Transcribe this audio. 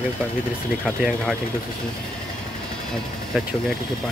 का भी दृश्य दिखाते हैं, घाट एक दूसरे से अब टच हो गया क्योंकि।